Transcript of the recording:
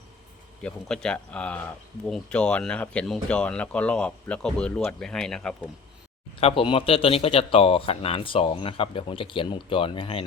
เดี๋ยวผมก็จะ วงจรนะครับ เขียนวงจรแล้วก็รอบแล้วก็เบอร์ลวดไว้ให้นะครับผม ครับผมมอเตอร์ตัวนี้ก็จะต่อขนาน2นะครับ เดี๋ยวผมจะเขียนวงจรไว้ให้